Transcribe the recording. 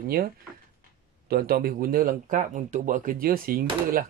Tuan-tuan boleh guna lengkap untuk buat kerja sehinggalah.